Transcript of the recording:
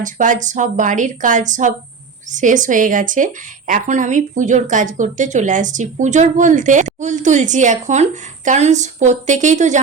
বাজ সব বাড়ির কাজ সব শেষ হয়ে গেছে। এখন আমি পুজোর কাজ করতে চলে আসছি। পুজোর বলতে ফুল তুলছি এখন, কারণ প্রত্যেকেই তো।